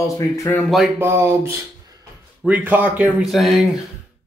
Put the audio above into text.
Bulbs need trimmed, light bulbs, recaulk everything.